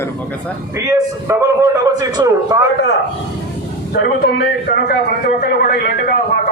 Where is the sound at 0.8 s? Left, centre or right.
Centre.